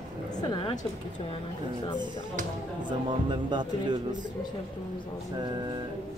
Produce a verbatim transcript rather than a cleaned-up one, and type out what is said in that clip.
Seneler çabuk geçiyor yani arkadaşlar, anlayacağım. Zamanlarında hatırlıyoruz. Bizim şey yapmamız lazım. Ee,